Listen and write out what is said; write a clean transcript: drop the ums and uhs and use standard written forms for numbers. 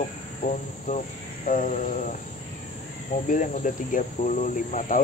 Untuk mobil yang udah 35 tahun.